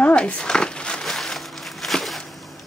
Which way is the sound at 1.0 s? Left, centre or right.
Centre.